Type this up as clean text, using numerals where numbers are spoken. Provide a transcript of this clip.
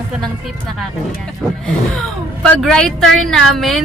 Ito ng tip, nakakahiya naman. Pag right turn namin,